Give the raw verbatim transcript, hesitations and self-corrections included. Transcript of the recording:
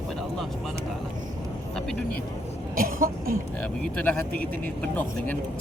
Kepada Allah Subhanahu Wa Taala. Tapi dunia. Ya, begitulah hati kita ni penuh dengan.